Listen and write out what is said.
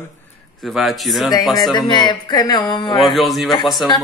Você vai atirando, passando Isso daí não é da minha época não, amor. O aviãozinho vai passando.